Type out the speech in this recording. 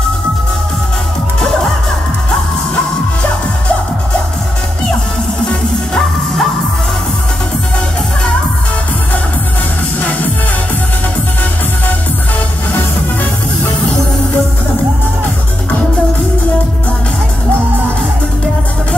아름다운.